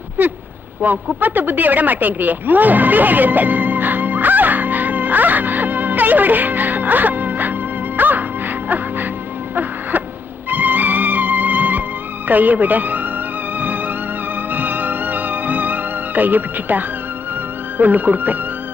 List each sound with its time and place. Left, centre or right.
0.2 s speech: right
0.8 s a sound: right
7.9 s music: right
10.5 s music: right
12.3 s speech: right
13.6 s music: right
17.7 s speech: right